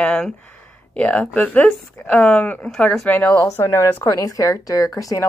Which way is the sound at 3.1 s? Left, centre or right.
Left.